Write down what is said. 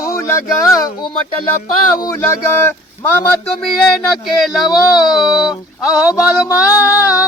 ग उमटल पाऊल ग, मामा तुम्ही ये न केलं वो, अहो बाळूमामा.